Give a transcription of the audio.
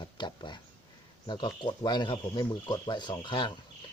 จับไป แล้วก็กดไว้นะครับ ผมให้มือกดไว้สองข้าง